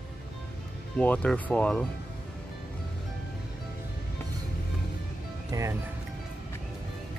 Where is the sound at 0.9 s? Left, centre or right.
Centre.